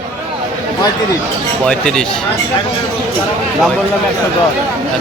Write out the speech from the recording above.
35। 35। দাম বললাম 110।